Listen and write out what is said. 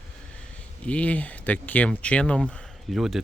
І таким чином люди.